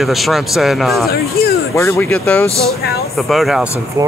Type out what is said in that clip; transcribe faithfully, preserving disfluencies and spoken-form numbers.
The shrimps and uh, Those are huge. Where did we get those? Boathouse. The Boathouse in Florida.